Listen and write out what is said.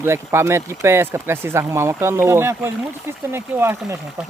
Do equipamento de pesca, precisa arrumar uma canoa. Também é uma coisa muito difícil também que eu acho também, gente, para